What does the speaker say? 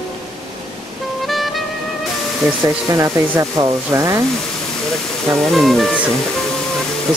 Jesteśmy na tej zaporze na Łomnicy.